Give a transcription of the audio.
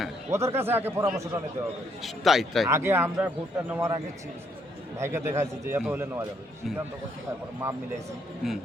ওদের কাছে আগে পরামর্শটা নিতে হবে। তাই তাই। আগে আমরা গরুটা নেওয়ার আগে ভাইকে দেখাইছি যে এত হলে নেওয়া যাবে, সিদ্ধান্ত করছি, তারপর মাপ মিলাইছি।